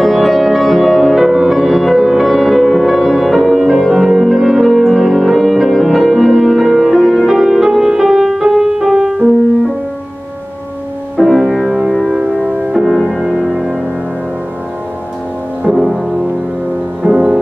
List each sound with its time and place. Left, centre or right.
0.0 s music: centre
11.2 s music: centre
13.2 s music: centre
13.5 s music: centre
15.8 s music: centre
17.0 s music: right